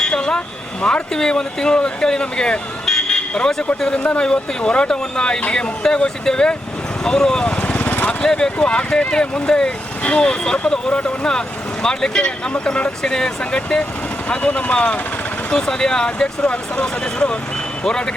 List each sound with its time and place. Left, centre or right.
0.0 s speech: centre
7.6 s vehicle: left
8.2 s speech: centre